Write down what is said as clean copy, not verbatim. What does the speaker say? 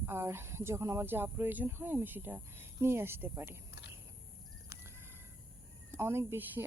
আর যখন আমার যা প্রয়োজন হয় আমি সেটা নিয়ে আসতে পারি। অনেক বেশি।